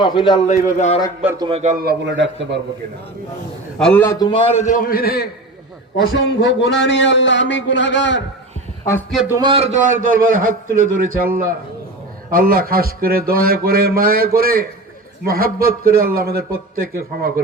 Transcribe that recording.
মাহফিল আল্লাহ এইভাবে আর একবার তোমাকে আল্লাহ বলে ডাকতে পারবো কিনা। আল্লাহ তোমার জমিনে অসংখ্য গুনাহ নিয়ে আল্লাহ আমি গুনাহগার, আজকে তোমার দয়ার দরবারে হাত তুলে ধরেছে আল্লাহ। আল্লাহ খাস করে দয়া করে মায়া করে মহাব্বত করে আল্লাহ আমাদের প্রত্যেককে ক্ষমা করে।